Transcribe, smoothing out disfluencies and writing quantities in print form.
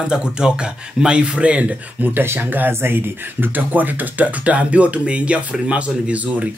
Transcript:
Kutoka, my friend, mtashangaa zaidi. Tutakuwa tutaambiwa tumeingia Freemason vizuri.